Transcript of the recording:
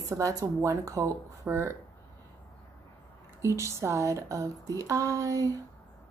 So that's one coat for each side of the eye.